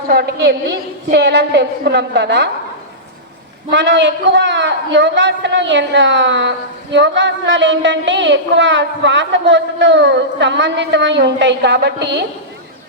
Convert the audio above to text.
చోటికి వెళ్ళి చేయాలని తెలుసుకున్నాం కదా. మనం ఎక్కువ యోగాసనాలు ఏంటంటే ఎక్కువ శ్వాసకోశతో సంబంధితమై ఉంటాయి కాబట్టి.